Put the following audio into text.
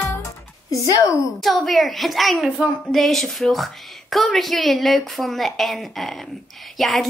Zo, het is alweer het einde van deze vlog. Ik hoop dat jullie het leuk vonden en ja, het